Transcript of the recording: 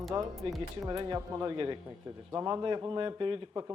Ve geçirmeden yapmaları gerekmektedir. Zamanında yapılmayan periyodik bakım.